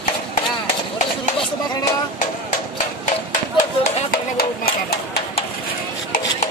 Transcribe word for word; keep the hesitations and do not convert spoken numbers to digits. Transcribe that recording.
হ্যাঁ, ওটা রূপ আছে মাথাটা। মাথাটা।